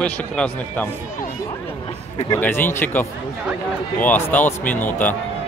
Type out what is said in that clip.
Кафешек разных там, магазинчиков. О, осталась минута.